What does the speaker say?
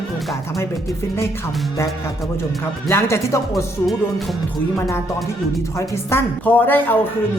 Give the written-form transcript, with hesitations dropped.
โอกาสทำให้เบลคกริฟฟินได้ comeback ครับท่านผู้ชมครับ หลังจากที่ต้องอดสูโดนถมถุยมานานตอนที่อยู่ดีทรอยต์พิสตันพอได้เอาคืน